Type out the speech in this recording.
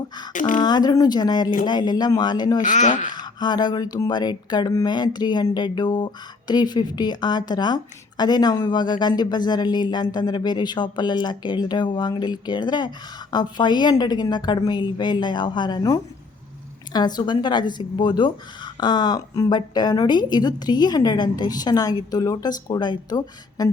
ಆದ್ರೂ ಜನ ಇರಲಿಲ್ಲ. ಇಲ್ಲೆಲ್ಲ ಮಾಲೆನೂ ಅಷ್ಟೇ, ಹಾರಗಳು ತುಂಬ ರೇಟ್ ಕಡಿಮೆ, 300, 350 ಆ ಥರ. ಅದೇ ನಾವು ಇವಾಗ ಗಾಂಧಿ ಬಜಾರಲ್ಲಿ ಇಲ್ಲ ಅಂತಂದರೆ ಬೇರೆ ಶಾಪಲ್ಲೆಲ್ಲ ಕೇಳಿದ್ರೆ, ಹೂವು ಅಂಗಡೀಲಿ ಕೇಳಿದ್ರೆ 500ಗಿಂತ ಕಡಿಮೆ ಇಲ್ಲವೇ ಇಲ್ಲ ಯಾವ ಹಾರನೂ. ಸುಗಂಧರಾಜ ಸಿಗ್ಬೋದು, ಬಟ್ ನೋಡಿ ಇದು 300 ಅಂತ. ಎಷ್ಟು ಚೆನ್ನಾಗಿತ್ತು, ಲೋಟಸ್ ಕೂಡ ಇತ್ತು. ನನ್ನ.